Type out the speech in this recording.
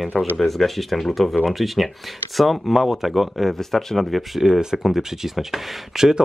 Pamiętał, żeby zgasić ten Bluetooth, wyłączyć? Nie. Co mało tego, wystarczy na 2 sekundy przycisnąć. Czy to